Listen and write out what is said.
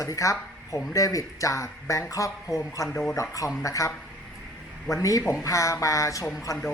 วัสดีครับ ผมเดวิดจาก bangkokhomecondo.com นะครับ วันนี้ผมพามาชมคอนโด